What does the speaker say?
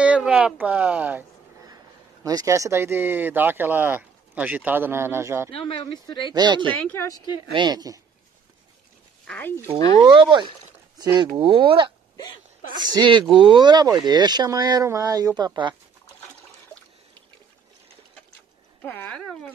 Rapaz! Não esquece daí de dar aquela agitada na jarra. Não, mas eu misturei tão bem que eu acho que... Vem aqui. Ai, ô, boi! Segura! Segura, boi! Deixa a mãe arrumar aí o papá. Para, amor.